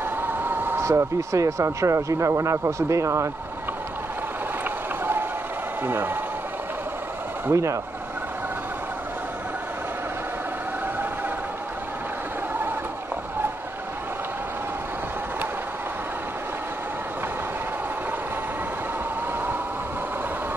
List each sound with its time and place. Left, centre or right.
0.5 s vehicle: right
0.8 s speech: right
4.6 s a sound: right
5.9 s speech: right
7.5 s speech: right